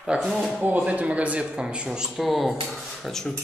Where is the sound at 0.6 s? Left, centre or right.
Right.